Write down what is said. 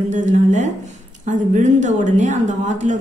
இருந்ததுனால அது விழுந்த உடனே அந்த ஆற்றுல.